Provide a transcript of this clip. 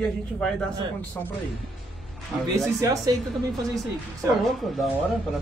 E a gente vai dar essa condição pra ele. E ver se você aceita também fazer isso aí. O que você acha? Louco, da hora.